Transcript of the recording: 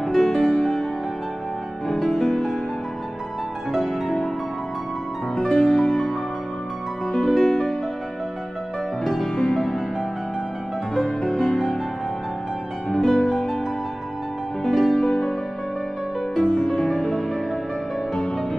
(no speech)